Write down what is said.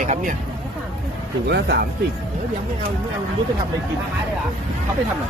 ครับเนี่ย ถุงละ30เออยังไม่เอาไม่เอาไม่รู้จะทำอะไรกิน เขาไปทำอะไร